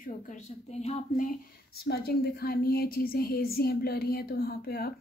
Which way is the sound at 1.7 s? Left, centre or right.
Left.